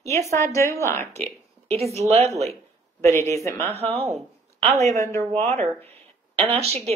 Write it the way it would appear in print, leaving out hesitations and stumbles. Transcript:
Yes, I do like it. It is lovely, but it isn't my home. I live under water, and I should get